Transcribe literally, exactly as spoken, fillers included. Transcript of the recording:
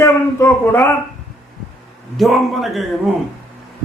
దేవునితో కూడా దివంబనకేయను.